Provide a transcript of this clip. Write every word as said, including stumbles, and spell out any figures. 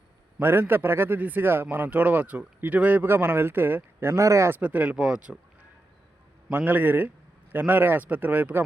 మరింత ప్రగతి దిశగా మనం చూడవచ్చు. ఇటువైపుగా మనం వెళ్తే ఎన్ఆర్ఐ ఆసుపత్రి వెళ్ళిపోవచ్చు. మంగళగిరి ఎన్ఆర్ఐ ఆసుపత్రి వైపుగా.